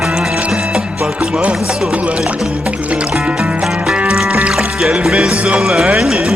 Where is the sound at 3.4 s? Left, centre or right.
Centre.